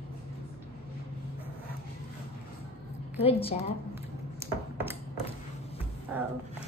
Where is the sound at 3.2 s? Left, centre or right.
Centre.